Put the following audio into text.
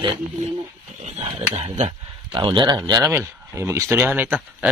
Data, data. Tama dara, dara Mel. Ay mag-istoryahan na ita.